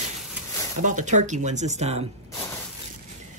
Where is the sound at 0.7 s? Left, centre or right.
Right.